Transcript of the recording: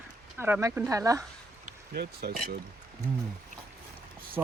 อร่อยไหมคุณไทเลอร์ Yeah, it tastes good.